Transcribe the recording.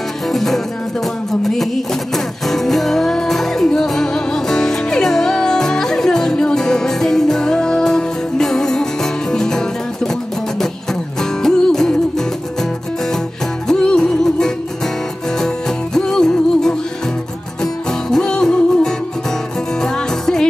you're not the one for me. No, no, no, no, no, no. I said no, no, you're not the one for me. Ooh, ooh, ooh, ooh. I say.